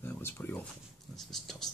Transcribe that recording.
That was pretty awful. Let's just toss.